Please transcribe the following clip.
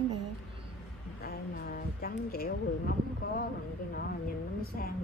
Đẹp. Tay mà trắng trẻo rồi móng có rồi cái nọ nhìn nó mới sang.